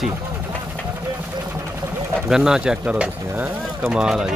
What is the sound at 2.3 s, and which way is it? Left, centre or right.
Speech, centre.